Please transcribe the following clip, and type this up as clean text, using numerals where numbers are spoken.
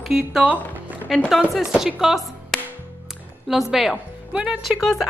Poquito. Entonces, chicos, los veo. Bueno, chicos,